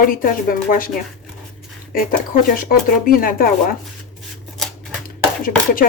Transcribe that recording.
Też bym właśnie tak chociaż odrobinę dała, żeby chociaż.